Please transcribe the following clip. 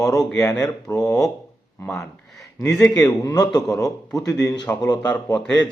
করো জ্ঞানের প্রয়োগ মান। নিজেকে উন্নত করো, প্রতিদিন সফলতার পথে।